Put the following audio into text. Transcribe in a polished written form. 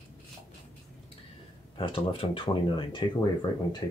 Pass to left wing 29. Takeaway of right wing.